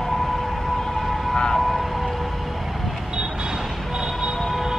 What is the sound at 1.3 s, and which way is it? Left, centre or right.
Vehicle, left.